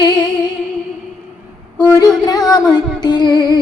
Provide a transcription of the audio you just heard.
ഒരു ഗ്രാമത്തിൽ.